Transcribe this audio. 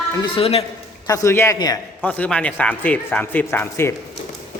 อันนี้ซื้อเนี่ย ถ้าซื้อแยกเนี่ยพ่อซื้อมาเนี่ย30 30 30